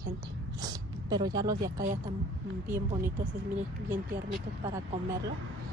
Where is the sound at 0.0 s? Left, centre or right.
Centre.